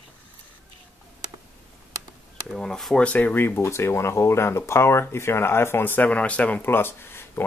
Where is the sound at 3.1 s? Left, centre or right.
Centre.